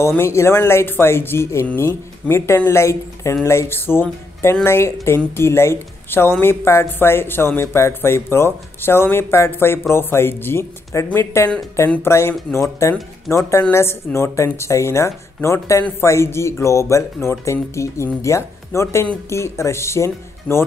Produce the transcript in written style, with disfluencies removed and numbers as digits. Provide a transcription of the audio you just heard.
Xiaomi 11 Lite 5G NE, Mi 10 Lite, 10 Lite Zoom, 10i, 10T Lite, Xiaomi Pad 5, Xiaomi Pad 5 Pro, Xiaomi Pad 5 Pro 5G, Redmi 10, 10 Prime, Note 10, Note 10s, Note 10 China, Note 10 5G Global, Note 10T India, Note 10T Russian, Note